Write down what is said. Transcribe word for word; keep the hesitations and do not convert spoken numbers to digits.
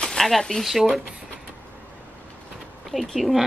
I got these shorts. They cute, huh?